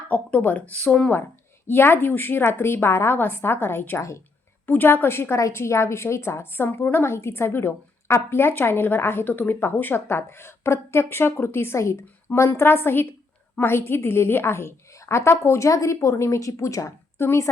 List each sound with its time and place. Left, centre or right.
0.1 s speech: left
1.6 s a woman's voice: left
5.4 s a woman's voice: left
17.2 s a woman's voice: left